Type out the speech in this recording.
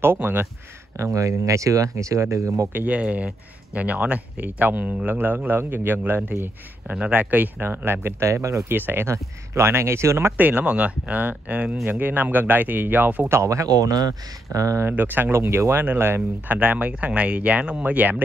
Tốt mọi người. Ngày xưa từ một cái dê nhỏ nhỏ này thì trồng lớn lớn lớn dần dần lên thì nó ra kỳ đó, làm kinh tế bắt đầu chia sẻ thôi. Loại này ngày xưa nó mắc tiền lắm mọi người. Những cái năm gần đây thì do Phú Thọ với HO nó được săn lùng dữ quá nên là thành ra mấy cái thằng này giá nó mới giảm đi.